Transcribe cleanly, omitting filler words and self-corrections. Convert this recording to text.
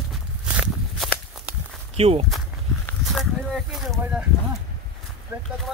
¿Qué hubo?